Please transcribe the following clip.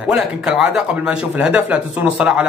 ولكن كالعادة قبل ما نشوف الهدف لا تنسون الصلاة على.